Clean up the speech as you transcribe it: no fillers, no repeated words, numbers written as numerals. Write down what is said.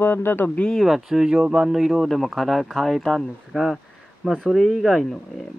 版だと B は通常版の色でも変えたんですが、まあ、それ以外の、